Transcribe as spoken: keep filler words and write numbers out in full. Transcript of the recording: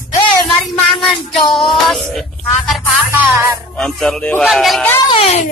Eh, mari mangan, Jos. Bakar-bakar. Lancar Bukan lewat. Kaleng-kaleng.